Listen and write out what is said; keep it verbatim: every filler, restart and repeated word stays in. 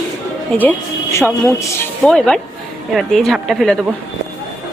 এই যে সব মুছবো এবার, এবার দিয়ে ঝাপটা ফেলে দেবো।